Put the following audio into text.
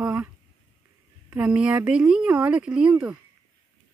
Ó, pra mim é abelhinha, olha que lindo.